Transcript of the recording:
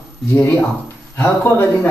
ديالي A. هاكا غادي.